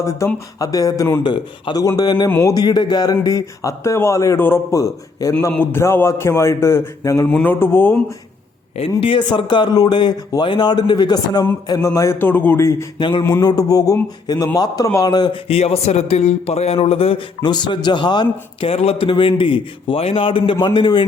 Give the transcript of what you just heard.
ഉത്തരവാദിത്തം അദ്ദേഹത്തിനുണ്ട്. അതുകൊണ്ട് തന്നെ മോദിയുടെ ഗ്യാരണ്ടി അത്തേവാലയുടെ ഉറപ്പ് എന്ന മുദ്രാവാക്യമായിട്ട് ഞങ്ങൾ മുന്നോട്ട് പോകും. NDA സർക്കാരിലൂടെ വയനാടിന്റെ വികസനം എന്ന നയത്തോടു കൂടി ഞങ്ങൾ മുന്നോട്ട് പോകും എന്ന് മാത്രമാണ് ഈ അവസരത്തിൽ പറയാനുള്ളത്. നുസ്രത് ജഹാൻ കേരളത്തിന് വേണ്ടി, വയനാടിന്റെ മണ്ണിന് വേണ്ടി.